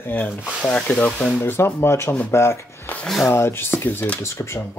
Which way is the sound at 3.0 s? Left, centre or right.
Centre.